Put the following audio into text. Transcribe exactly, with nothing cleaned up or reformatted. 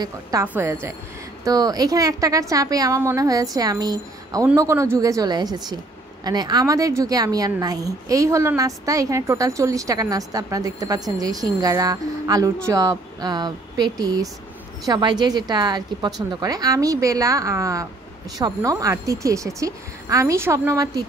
Tough হয়ে যায়। তো এখানে এক টাকার চা পেয়ে আমার মনে হয়েছে আমি অন্য কোনো যুগে চলে এসেছি, মানে আমাদের যুগে আমি আর নাই। এই হলো নাস্তা, এখানে টোটাল চল্লিশ টাকার নাস্তা। আপনারা দেখতে পাচ্ছেন যে সিঙ্গারা, আলুর চপ, পেটিস, সবাই যে যেটা আর কি পছন্দ করে। আমি, বেলা, শবনম আর তিথি এসেছি। আমি, শবনম আর তিথি।